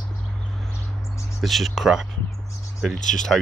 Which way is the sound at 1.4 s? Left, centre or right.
Centre.